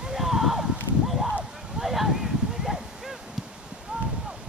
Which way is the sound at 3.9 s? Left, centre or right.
Right.